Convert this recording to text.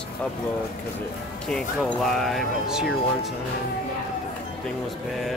Upload because it can't go live. I was here one time, the thing was bad.